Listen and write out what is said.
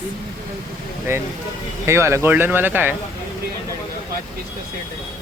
Then हे वाला गोल्डनवाला काय आहे? 300 का 5 पीस का सेट है.